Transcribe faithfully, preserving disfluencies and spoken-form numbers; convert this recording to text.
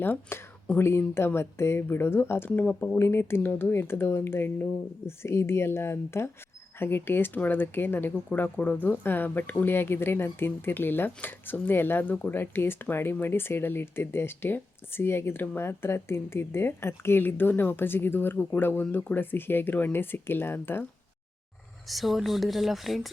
ಹುಳಿ ಅಂತ ಮತ್ತೆ ಬಿಡೋದು. ಆದರೂ ನಮ್ಮಪ್ಪ ಹುಳಿನೇ ತಿನ್ನೋದು, ಎಂಥದೋ ಒಂದು ಹಣ್ಣು ಇದೆಯಲ್ಲ ಅಂತ. ಹಾಗೆ ಟೇಸ್ಟ್ ಮಾಡೋದಕ್ಕೆ ನನಗೂ ಕೂಡ ಕೊಡೋದು. ಬಟ್ ಹುಳಿಯಾಗಿದ್ದರೆ ನಾನು ತಿಂತಿರಲಿಲ್ಲ. ಸುಮ್ಮನೆ ಎಲ್ಲದನ್ನೂ ಕೂಡ ಟೇಸ್ಟ್ ಮಾಡಿ ಮಾಡಿ ಸೈಡಲ್ಲಿ ಇಡ್ತಿದ್ದೆ ಅಷ್ಟೇ. ಸಿಹಿಯಾಗಿದ್ದರೆ ಮಾತ್ರ ತಿಂತಿದ್ದೆ. ಅದಕ್ಕೆ ಹೇಳಿದ್ದು ನಮ್ಮ ಅಪ್ಪಾಜಿಗೆ ಇದುವರೆಗೂ ಕೂಡ ಒಂದು ಕೂಡ ಸಿಹಿಯಾಗಿರೋ ಹಣ್ಣೇ ಸಿಕ್ಕಿಲ್ಲ ಅಂತ. ಸೊ ನೋಡಿದ್ರಲ್ಲ ಫ್ರೆಂಡ್ಸ್.